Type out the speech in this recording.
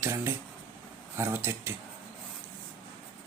2 68.